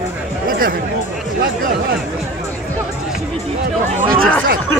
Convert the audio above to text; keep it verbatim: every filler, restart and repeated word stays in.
Lekker. Lekker.